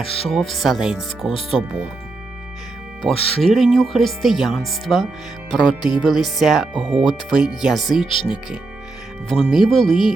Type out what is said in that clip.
Першого Вселенського собору. Поширенню християнства противилися готви-язичники. Вони вели